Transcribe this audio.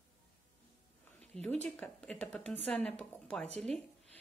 Люди – это потенциальные покупатели.